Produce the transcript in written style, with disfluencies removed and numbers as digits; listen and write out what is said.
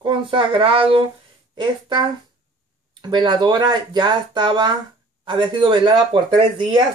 Consagrado. Esta veladora ya había sido velada por 3 días.